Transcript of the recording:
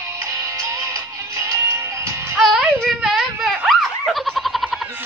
I remember!